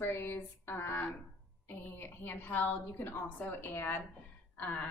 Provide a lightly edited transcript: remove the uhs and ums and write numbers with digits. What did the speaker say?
Sprays, a handheld. You can also add